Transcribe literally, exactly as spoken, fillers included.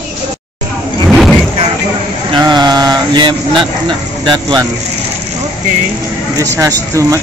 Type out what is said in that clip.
Uh, yeah, not, not that one. Okay. This has too much.